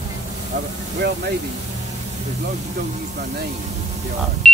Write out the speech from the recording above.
Well, maybe. As long as you don't use my name, it'll be all right.